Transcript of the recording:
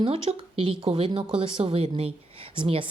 Віночок лійковидно-колесовидний, з.